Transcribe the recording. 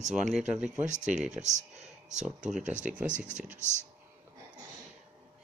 1 liter requires 3 liters. So 2 liters requires 6 liters.